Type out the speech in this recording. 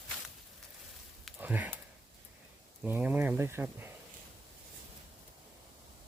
แหนงงามๆเลยครับ